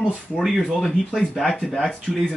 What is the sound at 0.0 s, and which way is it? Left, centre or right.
Speech, left.